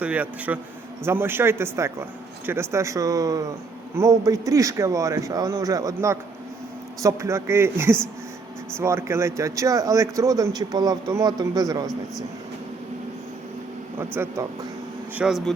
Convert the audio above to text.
Совет, що замощайте стекла. Через те, що мов би й трішки вариш, а воно вже однак сопляки із сварки летять. Чи електродом, чи полуавтоматом, без різниці. Оце так. Зараз буду.